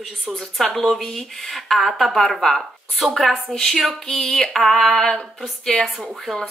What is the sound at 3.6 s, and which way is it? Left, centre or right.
Speech, centre.